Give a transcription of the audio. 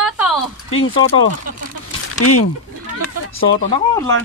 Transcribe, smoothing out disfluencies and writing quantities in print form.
Sotto. Ping Sotto. Ping Sotto. Nako,